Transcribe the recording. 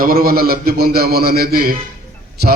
ఎవరి వల్ల లబ్ధి పొందామో అనేది.